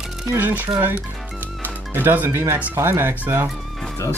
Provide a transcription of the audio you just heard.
Fusion Strike. It does in VMAX Climax, though. It does.